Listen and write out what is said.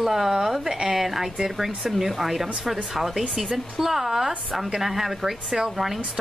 Love, and I did bring some new items for this holiday season. Plus, I'm gonna have a great sale running.